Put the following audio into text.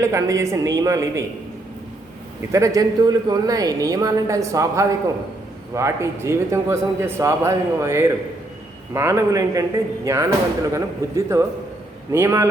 అందజేసే నియమాలు ఇవి. ఇతర జంతువులకు ఉన్నాయి నియమాలంటే అది స్వాభావికం, వాటి జీవితం కోసం చేసే స్వాభావికం వేరు. మానవులు ఏంటంటే జ్ఞానవంతులు కనుక బుద్ధితో నియమాలు.